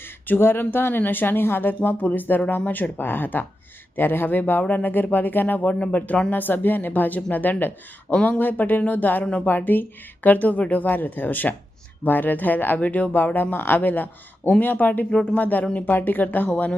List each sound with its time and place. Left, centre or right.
0.3 s a man's voice: left
6.3 s speech: left